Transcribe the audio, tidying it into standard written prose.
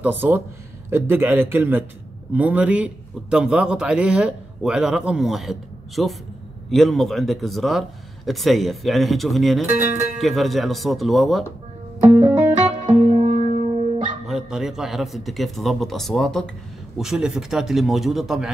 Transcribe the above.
الصوت تدق على كلمة memory وتم ضاغط عليها وعلى رقم 1، شوف يلمض عندك الزرار تسيف. يعني الحين شوف هني أنا كيف ارجع للصوت الواوا بهاي الطريقة. عرفت انت كيف تضبط اصواتك وشو الافكتات اللي موجودة. طبعا.